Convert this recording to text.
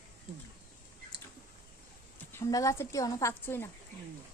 আমরা গাছের টি অনেক পাকছই না।